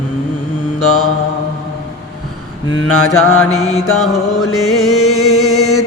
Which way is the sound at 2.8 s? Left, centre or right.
Left.